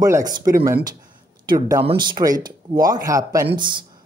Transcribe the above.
Experiment to demonstrate what happens